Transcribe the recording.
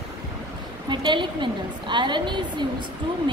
Metallic minerals. Iron is used to